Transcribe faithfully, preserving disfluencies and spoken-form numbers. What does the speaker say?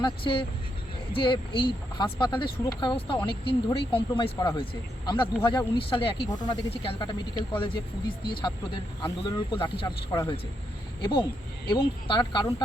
জানাচ্ছে যে এই হাসপাতালের সুরক্ষা ব্যবস্থা অনেক দিন ধরেই কম্প্রোমাইজ করা হয়েছে। আমরা দু হাজার উনিশ সালে একই ঘটনা দেখেছি, ক্যালকাটা মেডিকেল কলেজে পুলিশ দিয়ে ছাত্রদের আন্দোলনের উপর লাঠিচার্জ করা হয়েছে এবং এবং তার কারণটা।